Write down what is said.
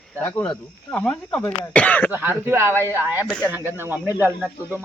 તા કોણ હતું? અમને શી ખબર યાર. તો સારું થયું આવા આયા બચારા હંગાત ના અમને લાલ નાખતું તો.